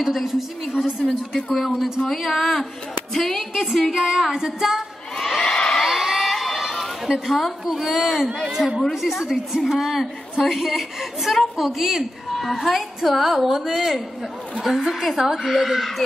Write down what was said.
도 되게 조심히 가셨으면 좋겠고요. 오늘 저희랑 재미있게 즐겨요. 아셨죠? 네, 다음 곡은 잘 모르실 수도 있지만 저희의 수록곡인 White와 One을 연속해서 들려드릴게요.